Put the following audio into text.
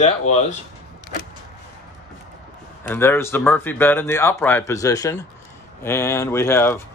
That was. And there's the Murphy bed in the upright position. And we have